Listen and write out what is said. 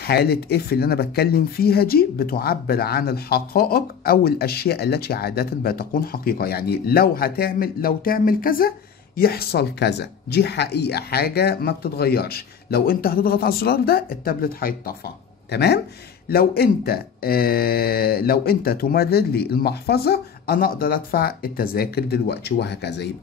حالة if اللي أنا بتكلم فيها دي بتعبر عن الحقائق أو الأشياء التي عادة ما تكون حقيقة. يعني لو تعمل كذا يحصل كذا، دي حقيقة، حاجة ما بتتغيرش. لو أنت هتضغط على الزرار ده التابلت هيتطفى، تمام؟ لو أنت تمرر لي المحفظة أنا أقدر أدفع التذاكر دلوقتي، وهكذا. يبقى.